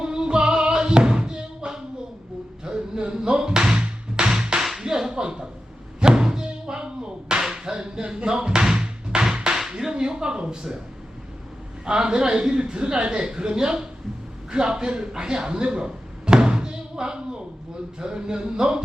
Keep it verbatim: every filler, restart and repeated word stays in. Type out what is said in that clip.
놈과 형제와 못하는 놈, 이래야 효과가 있다고. 형제와 못하는 놈 이러면 효과가 없어요. 아, 내가 여기를 들어가야 돼. 그러면 그 앞에를 아예 안 내고요. 형제와 못하는 놈.